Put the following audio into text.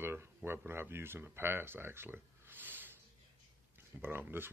Weapon I've used in the past, actually. But this